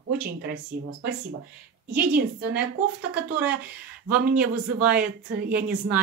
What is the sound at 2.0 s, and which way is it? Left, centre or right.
Speech, right.